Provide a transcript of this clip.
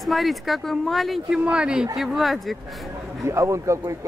Смотрите, какой маленький-маленький Владик. А вон какой.